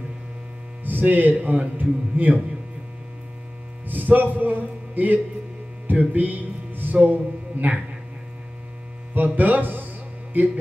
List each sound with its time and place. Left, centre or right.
0.8 s speech: right
3.8 s a man's voice: right
5.9 s music: right
7.1 s speech: right
9.1 s speech: right